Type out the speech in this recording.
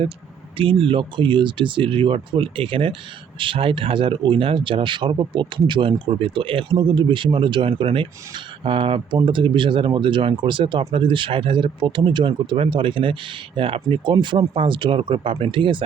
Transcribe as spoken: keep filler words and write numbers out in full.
তিন লক্ষ USDC reward পুল, এখানে ষাট হাজার উইনার যারা সর্বপ্রথম জয়েন করবে। তো এখনও কিন্তু বেশি মানুষ জয়েন করে নেই, পনেরো থেকে বিশ হাজারের মধ্যে জয়েন করছে। তো আপনার যদি ষাট হাজারের প্রথমে জয়েন করতে পারেন, তাহলে এখানে আপনি কনফার্ম পাঁচ ডলার করে পাবেন, ঠিক আছে।